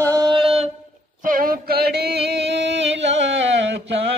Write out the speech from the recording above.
चौकडीला.